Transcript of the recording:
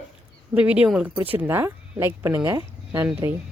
இந்த வீடியோ உங்களுக்கு பிடிச்சிருந்தா லைக் பண்ணுங்கள். நன்றி.